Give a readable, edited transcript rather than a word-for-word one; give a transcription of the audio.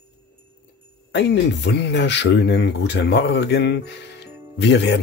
Einen wunderschönen guten Morgen. Wir werden